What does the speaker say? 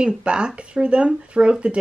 Back through them throughout the